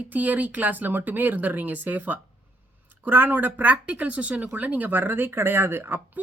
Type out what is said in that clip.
Theory கிளாஸில் மட்டுமே இருந்துடுறீங்க சேஃபாக. குரானோட ப்ராக்டிக்கல் செஷனுக்குள்ளே நீங்கள் வர்றதே கிடையாது. அப்போ.